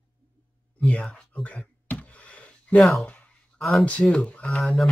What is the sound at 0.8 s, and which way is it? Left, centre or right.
Speech, left.